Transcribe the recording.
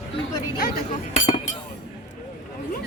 Ah, d'accord.